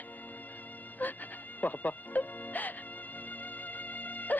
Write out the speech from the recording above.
பாப்பா.